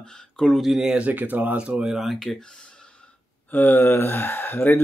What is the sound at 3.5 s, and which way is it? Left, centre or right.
Speech, left.